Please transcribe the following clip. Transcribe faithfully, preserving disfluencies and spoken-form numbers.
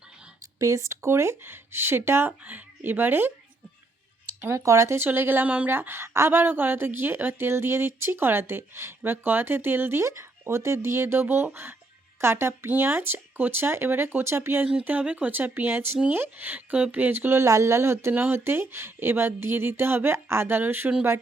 Paste করে সেটা এবারে এবার কড়াতে চলে গেলাম আমরা। আবারও কড়াতে গিয়ে এবার তেল দিয়ে দিচ্ছি কড়াতে। এবার কড়াতে তেল দিয়ে ওতে দিয়ে দেবো কাটা পেঁয়াজ কোচা। এবারে কোচা পেঁয়াজ নিতে হবে। কোচা পেঁয়াজ নিয়ে পেঁয়াজগুলো লাল লাল হতে না হতেই এবার দিয়ে দিতে হবে আদা রসুন বাটা।